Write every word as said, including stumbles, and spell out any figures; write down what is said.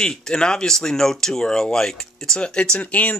And obviously no two are alike. It's a it's an